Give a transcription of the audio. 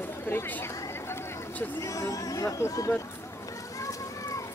Pryč. Za chvilku bude.